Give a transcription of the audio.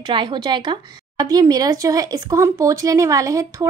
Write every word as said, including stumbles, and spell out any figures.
Dry हो जाएगा। अब ये मिरर जो है इसको हम पोंछ लेने वाले हैं। थोड़ा।